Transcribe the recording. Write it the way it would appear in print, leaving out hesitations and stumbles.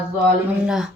আল্লাহ।